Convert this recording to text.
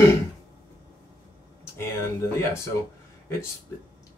And yeah, so it's